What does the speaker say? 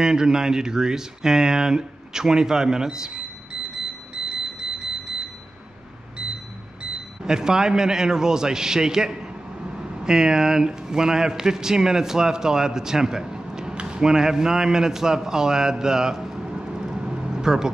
390 degrees and 25 minutes. At 5-minute intervals, I shake it. And when I have 15 minutes left, I'll add the tempeh. When I have 9 minutes left, I'll add the purple